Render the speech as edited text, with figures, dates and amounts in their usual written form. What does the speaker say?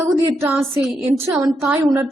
தகுதியற்ற ஆசை என்று அவன் தாய்.